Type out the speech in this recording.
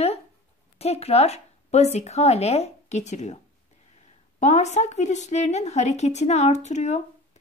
Tekrar bazik hale getiriyor. Bağırsak virüslerinin hareketini artırıyor.